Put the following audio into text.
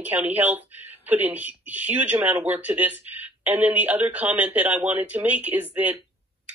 County Health put in huge amount of work to this. And then the other comment that I wanted to make is that